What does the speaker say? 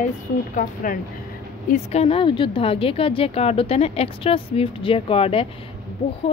इस सूट का फ्रंट, इसका ना जो धागे का जैकार्ड होता है ना, extra Swift jacquard है, बहुत।